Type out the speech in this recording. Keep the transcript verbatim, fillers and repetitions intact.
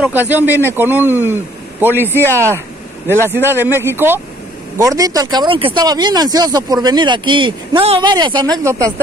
Ocasión vine con un policía de la Ciudad de México, gordito el cabrón que estaba bien ansioso por venir aquí. No, varias anécdotas.